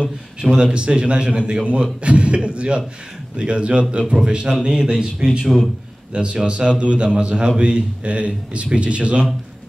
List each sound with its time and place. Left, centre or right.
0.6 s a man's voice: centre